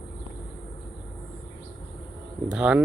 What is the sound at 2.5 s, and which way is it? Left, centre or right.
Speech, centre.